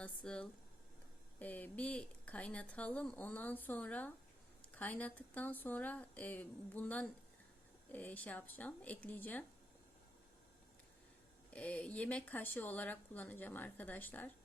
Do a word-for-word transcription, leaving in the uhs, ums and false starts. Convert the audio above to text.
Nasıl? Ee, bir kaynatalım. Ondan sonra kaynattıktan sonra e, bundan e, şey yapacağım, ekleyeceğim. E, yemek kaşığı olarak kullanacağım arkadaşlar.